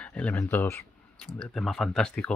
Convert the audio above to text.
Elementos de tema fantástico.